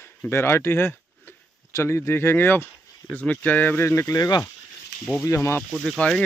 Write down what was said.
Variety है। चलिए देखेंगे अब इसमें क्या एवरेज निकलेगा, वो भी हम आपको दिखाएंगे।